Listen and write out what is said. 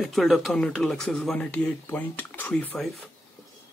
Actual depth on neutral axis 188.35.